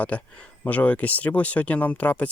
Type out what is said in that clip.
Можливо, якесь срібло сьогодні нам трапиться.